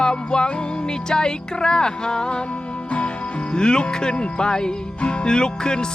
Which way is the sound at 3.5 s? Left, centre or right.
Left.